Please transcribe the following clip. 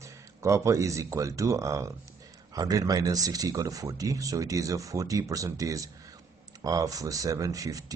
Copper is equal to 100 minus 60 equal to 40. So it is a 40 percentage of 750.